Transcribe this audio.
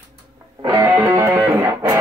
(no speech)